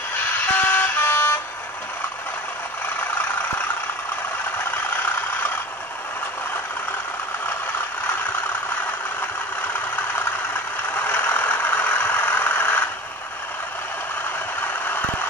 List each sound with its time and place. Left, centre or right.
0.5 s vehicle: left
11.0 s vehicle: left
14.6 s vehicle: left